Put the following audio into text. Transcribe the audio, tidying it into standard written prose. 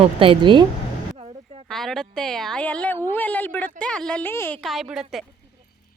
ಹೋಗ್ತಾ ಇದ್ವಿ. ಹರಡುತ್ತೆ. ಎಲ್ಲ ಹೂವು ಎಲ್ಲೆಲ್ಲಿ ಬಿಡುತ್ತೆ ಅಲ್ಲಲ್ಲಿ ಕಾಯಿ ಬಿಡುತ್ತೆ.